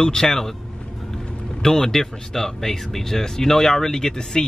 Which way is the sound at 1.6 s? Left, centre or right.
Centre.